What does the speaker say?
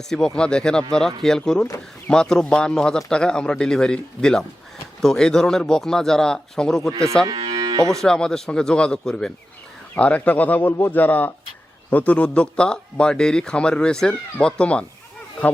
বকনা দেখেন আপনারা, খেয়াল করুন, মাত্র 52,000 টাকায় আমরা ডেলিভারি দিলাম। তো এই ধরনের বকনা যারা সংগ্রহ করতে চান অবশ্যই আমাদের সঙ্গে যোগাযোগ করবেন। আর একটা কথা বলবো, যারা নতুন উদ্যোক্তা বা ডেইরি খামারে রয়েছেন, বর্তমান।